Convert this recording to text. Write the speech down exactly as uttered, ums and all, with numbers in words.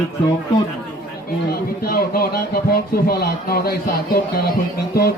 สองต้น โอ้พระเจ้านอนางกระพองสุภลักษณ์นอได้สร้างต้นกระพึงหนึ่งต้น.